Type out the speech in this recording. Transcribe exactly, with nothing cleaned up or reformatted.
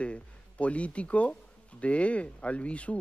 Político de Albizu.